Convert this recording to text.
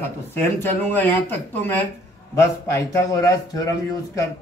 तो सेम चलूंगा यहाँ तक, तो मैं बस Pythagoras theorem use करता।